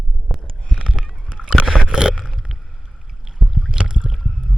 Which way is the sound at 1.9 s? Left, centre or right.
Right.